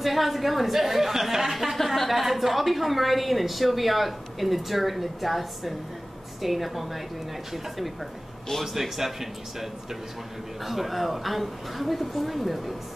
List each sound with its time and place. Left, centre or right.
0.0 s a woman's voice: centre